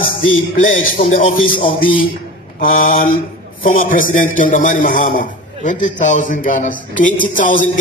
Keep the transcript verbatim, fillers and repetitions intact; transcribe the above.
The pledge from the office of the um, former President John Dramani Mahama. twenty thousand Ghana cedis. twenty thousand.